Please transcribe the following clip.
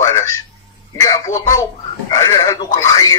علاش كاع فوطاو على هذوك الخير.